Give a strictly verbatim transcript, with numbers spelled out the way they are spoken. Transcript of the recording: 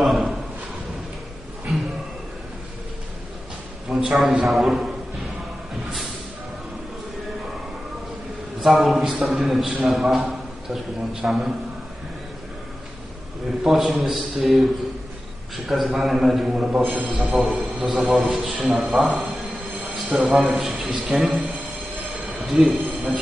Włączamy zawór. Zawór bistabilny trzy na dwa, też go włączamy. Po czym jest przekazywane medium robocze do zaworu, do zaworów trzy na dwa, sterowane przyciskiem. Gdy